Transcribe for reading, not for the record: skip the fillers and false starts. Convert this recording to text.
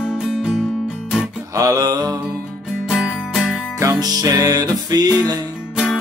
Hello, come share the feeling.